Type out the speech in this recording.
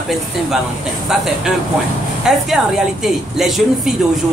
Appelle Saint-Valentin? Ça, c'est un point. Est-ce qu'en réalité, les jeunes filles d'aujourd'hui